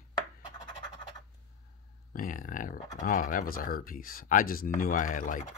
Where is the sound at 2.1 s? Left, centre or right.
Left.